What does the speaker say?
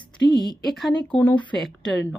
স্ত্রী এখানে কোনো ফ্যাক্টর নয়।